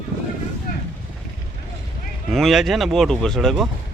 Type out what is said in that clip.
હું યાદ છે ને બોટ ઉપર સડકો.